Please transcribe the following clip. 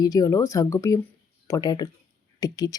వీడియోలో సగ్గుబియ్యం పొటాటో టిక్కీ.